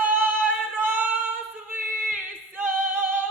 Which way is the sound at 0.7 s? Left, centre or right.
Centre.